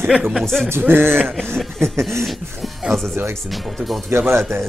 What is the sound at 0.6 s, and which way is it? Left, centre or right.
Speech, right.